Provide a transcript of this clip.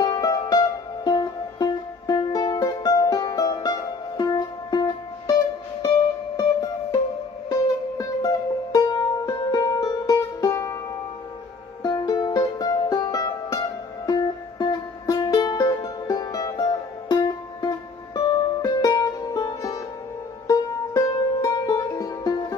(no speech)